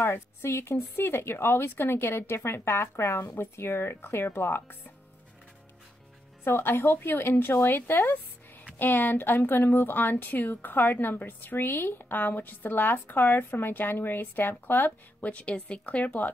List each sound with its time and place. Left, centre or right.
0.1 s speech: left
6.4 s a woman's voice: left
15.1 s speech: left